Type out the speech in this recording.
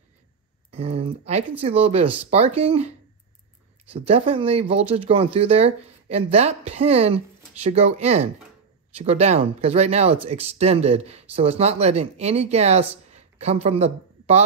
And I can see a little bit of sparking. So definitely voltage going through there. And that pin should go in, should go down, because right now it's extended. So it's not letting any gas come from the bottom.